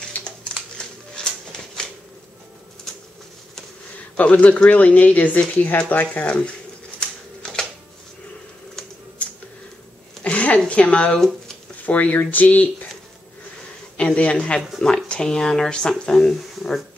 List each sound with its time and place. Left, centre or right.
0.0 s a sound: centre
4.2 s speech: left
6.1 s a man's voice: left
7.0 s typewriter: centre
9.2 s typing: left
10.2 s a sound: left
10.7 s a man's voice: left
11.8 s speech: left
13.9 s a man's voice: left; by 16.3 s centre